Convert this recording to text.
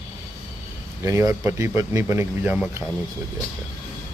ઘણીવાર પતિ પત્ની પણ એકબીજામાં ખામી શોધ્યા કરે.